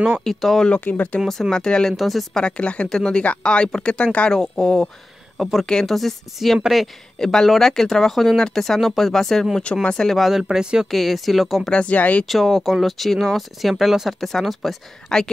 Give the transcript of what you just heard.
Y todo lo que invertimos en material. Entonces, para que la gente no diga, ay, ¿por qué tan caro? O porque entonces siempre valora que el trabajo de un artesano pues va a ser mucho más elevado el precio que si lo compras ya hecho o con los chinos. Siempre los artesanos pues hay que